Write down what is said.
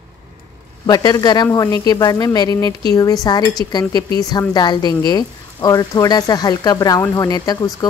butter गरम होने के बाद में मैरिनेट किए हुए सारे चिकन के पीस हम डाल देंगे और थोड़ा सा हल्का ब्राउन होने तक उसको